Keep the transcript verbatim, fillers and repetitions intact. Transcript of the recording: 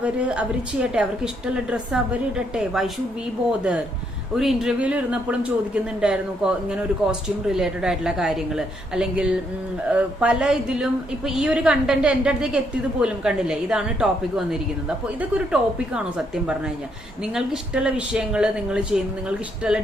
അവർ അവർ ചെയ്യട്ടെ, അവർക്ക് ഇഷ്ടമുള്ള dress അവരിടട്ടെ. Why should we bother? ഒരു ഇന്റർവ്യൂവിൽ ഇരുന്നപ്പോഴും ചോദിക്കുന്നുണ്ടായിരുന്നു, ഇങ്ങനെ ഒരു കോസ്റ്റ്യൂം റിലേറ്റഡ് ആയിട്ടുള്ള കാര്യങ്ങൾ, അല്ലെങ്കിൽ പല ഇതിലും. ഇപ്പൊ ഈ ഒരു കണ്ടന്റ് എന്റെ അടുത്തേക്ക് എത്തിയത് പോലും കണ്ടില്ലേ, ഇതാണ് ടോപ്പിക് വന്നിരിക്കുന്നത്. അപ്പോൾ ഇതൊക്കെ ഒരു ടോപ്പിക്കാണോ സത്യം പറഞ്ഞു കഴിഞ്ഞാൽ? നിങ്ങൾക്ക് ഇഷ്ടമുള്ള വിഷയങ്ങൾ നിങ്ങൾ ചെയ്യുന്നു, നിങ്ങൾക്ക് ഇഷ്ടമുള്ള.